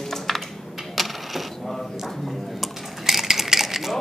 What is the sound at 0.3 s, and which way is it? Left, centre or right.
Typing, centre.